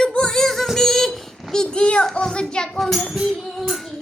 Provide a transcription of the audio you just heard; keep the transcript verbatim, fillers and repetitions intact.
Bu uzun bir video olacak, onu bilin ki.